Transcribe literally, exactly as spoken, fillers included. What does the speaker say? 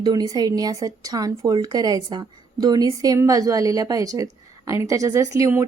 दोन्ही साईडनी असा छान फोल्ड करायचा. दोन्ही सेम बाजू आलेल्या पाहिजेत आणि त्याच्या जर स्लीव.